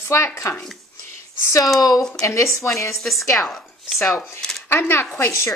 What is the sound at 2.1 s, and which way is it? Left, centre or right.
Speech, left.